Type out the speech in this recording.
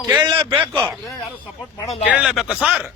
ಕೇಳಲೇಬೇಕು. ಯಾರು ಸಪೋರ್ಟ್ ಮಾಡಲ್ಲ. ಕೇಳಲೇಬೇಕು ಸರ್.